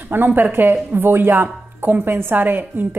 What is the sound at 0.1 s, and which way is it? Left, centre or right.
A woman's voice, right.